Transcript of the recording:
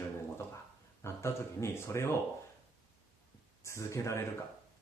年後とかなった時に、それを続けられるか。